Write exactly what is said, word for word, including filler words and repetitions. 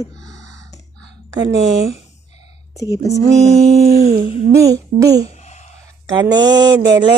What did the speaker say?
Kani. Sige, basa. B. B. B. Kani dili.